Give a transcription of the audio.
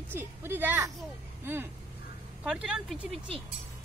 பிச்சி, புரியுதா? ம், கடிச்சுனா பிச்சு பிச்சி.